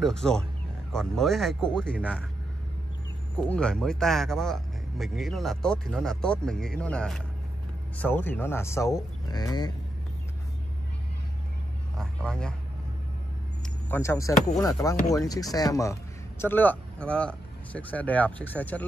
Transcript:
Được rồi. Còn mới hay cũ thì là cũ người mới ta các bác ạ. Mình nghĩ nó là tốt thì nó là tốt, mình nghĩ nó là xấu thì nó là xấu. Đấy. Các bác nhé. Quan trọng xe cũ là các bác mua những chiếc xe mà chất lượng các bác ạ. Chiếc xe đẹp, chiếc xe chất lượng.